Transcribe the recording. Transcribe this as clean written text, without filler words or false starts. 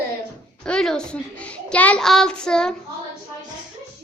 Öyle olsun. Gel 6.